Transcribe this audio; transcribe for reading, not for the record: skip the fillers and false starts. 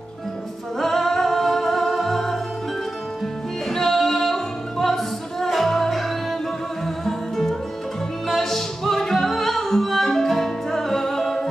A falar não posso dar-me, mas ponho a alma a cantar.